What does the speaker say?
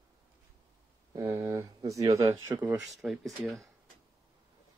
There's the other Sugar Rush stripe is here.